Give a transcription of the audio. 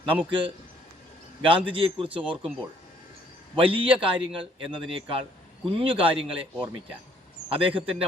നമുക്ക് ഗാന്ധിജിയെക്കുറിച്ച് ഓർക്കുമ്പോൾ വലിയ കാര്യങ്ങൾ എന്നതിനേക്കാൾ കുഞ്ഞു കാര്യങ്ങളെ ഓർമ്മിക്കാൻ, അദ്ദേഹത്തിന്റെ.